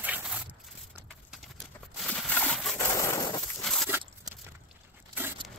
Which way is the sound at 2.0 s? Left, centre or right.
Centre.